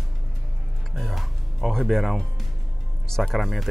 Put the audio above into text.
Aí, ó, ó o Ribeirão Sacramento.